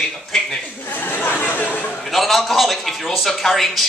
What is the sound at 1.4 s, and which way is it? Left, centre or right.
Speech, left.